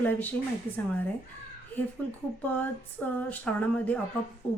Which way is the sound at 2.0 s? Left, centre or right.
Centre.